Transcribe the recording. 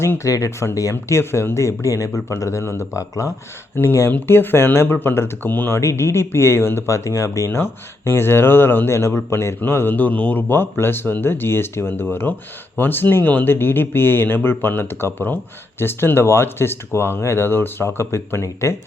Traded fund MTF வந்து எப்படி enable பண்ணுறதுன்னு வந்து பார்க்கலாம். நீங்கள் MTF enable பண்ணுறதுக்கு முன்னாடி டிடிபிஐ வந்து பார்த்தீங்க அப்படின்னா நீங்கள் ஜெரோதாவில் வந்து எனேபிள் பண்ணியிருக்கணும். அது வந்து ஒரு 100 ரூபா ப்ளஸ் வந்து ஜிஎஸ்டி வந்து வரும். ஒன்ஸ் நீங்கள் வந்து டிடிபிஐ எனேபிள் பண்ணதுக்கப்புறம் ஜஸ்ட் இந்த வாட்ச் லிஸ்ட்டுக்கு வாங்க. ஏதாவது ஒரு ஸ்டாக்கை பிக் பண்ணிக்கிட்டு.